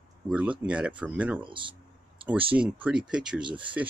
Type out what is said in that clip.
We're looking at it for minerals. We're seeing pretty pictures of fish.